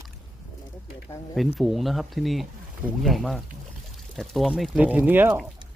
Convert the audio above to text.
เป็นฝูงนะครับที่นี่ฝูงใหญ่มาก แต่ตัวไม่โต รีบหินนี่แล้ว